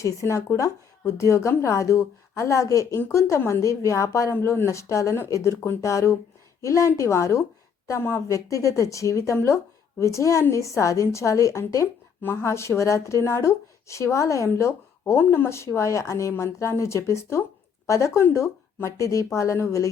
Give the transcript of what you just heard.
చేసినా కూడా ఉద్యోగం రాదు. అలాగే ఇంకొంతమంది వ్యాపారంలో నష్టాలను ఎదుర్కొంటారు. ఇలాంటి వారు తమ వ్యక్తిగత జీవితంలో విజయాన్ని సాధించాలి అంటే మహాశివరాత్రి నాడు శివాలయంలో ఓం నమ శివాయ అనే మంత్రాన్ని జపిస్తూ 11 మట్టి దీపాలను.